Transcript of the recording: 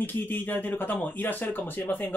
に聞いていただいている方もいらっしゃるかもしれませんが、